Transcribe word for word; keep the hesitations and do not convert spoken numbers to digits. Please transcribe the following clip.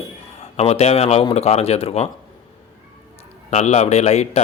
நம்ம தேவையான அளவு மட்டும் காரம் சேர்த்துருக்கோம். நல்லா அப்படியே லைட்டாக.